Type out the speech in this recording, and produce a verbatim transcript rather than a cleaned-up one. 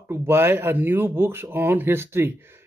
To buy a new books on history.